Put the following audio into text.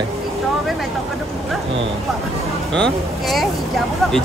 Kito memang tok kedemu lah. Ha? Okey, hijau pulo.